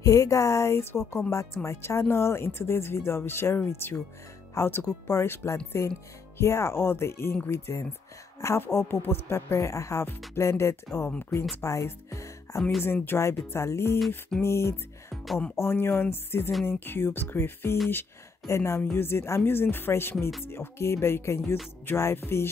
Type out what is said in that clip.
Hey guys, welcome back to my channel. In today's video, I'll be sharing with you how to cook porridge plantain. Here are all the ingredients. I have all-purpose pepper, I have blended green spice, I'm using dry bitter leaf, meat, onions, seasoning cubes, crayfish, and I'm using fresh meat, okay, but you can use dry fish.